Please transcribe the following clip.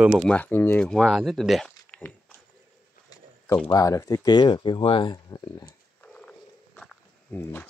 Mộc mạc nhưng hoa rất là đẹp. Cổng vào được thiết kế ở cái hoa.